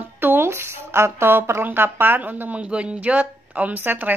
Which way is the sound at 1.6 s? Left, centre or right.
Right.